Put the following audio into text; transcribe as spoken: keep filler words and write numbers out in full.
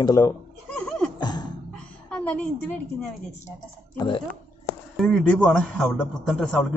ഉണ്ടല്ലോ. എന്നാലും ഇത് മേടിക്കുന്ന ഞാൻ വിചാരിച്ചില്ല കേട്ടോ, സത്യം. വീട്ടിൽ പോവാണ്. അവളുടെ പുത്തൻ ഡ്രസ്സ് അവൾക്ക്.